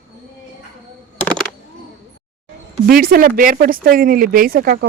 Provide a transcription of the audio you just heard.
Beads ಎಲ್ಲ ಬೇರ್ಪಡಿಸ್ತಾ ಇದ್ದೀನಿ ಇಲ್ಲಿ ಬೇಯ್ಸಕ್ಕೆ.